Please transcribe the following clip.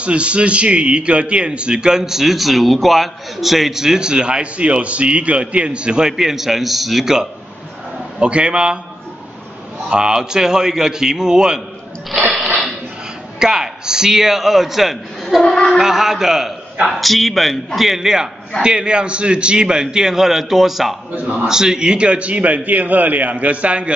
是失去一个电子，跟质子无关，所以质子还是有11个，电子会变成10个，OK 吗？好，最后一个题目问，钙 Ca2正，那它的基本电量，电量是基本电荷的多少？是一个基本电荷，两个、三个。